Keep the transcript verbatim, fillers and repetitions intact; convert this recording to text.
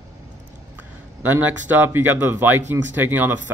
Then next up, you got the Vikings taking on the